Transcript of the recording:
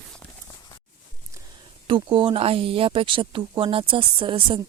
तू कोण आहे यापेक्षा तू कोणाचा.